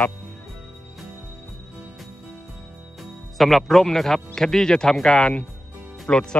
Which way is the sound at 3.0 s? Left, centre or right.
Centre.